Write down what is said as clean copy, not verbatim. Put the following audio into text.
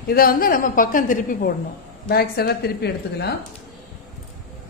இதை வந்து நம்ம பக்கம் திருப்பி போடணும். பேக் சைடாக திருப்பி எடுத்துக்கலாம்.